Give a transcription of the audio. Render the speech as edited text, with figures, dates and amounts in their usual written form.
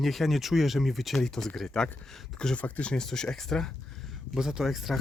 Niech ja nie czuję, że mi wycięli to z gry, tak? Tylko że faktycznie jest coś ekstra, bo za to ekstra.